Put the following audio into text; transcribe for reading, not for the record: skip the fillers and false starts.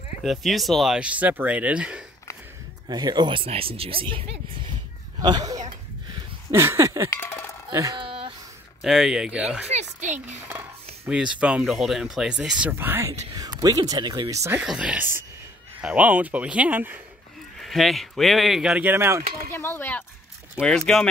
The fuselage separated. Right here. Oh, it's nice and juicy. Oh. There you go. Interesting. We use foam to hold it in place. They survived. We can technically recycle this. I won't, but we can. Hey, wait, wait, gotta get him out. Gotta get him all the way out. Where's Go Man?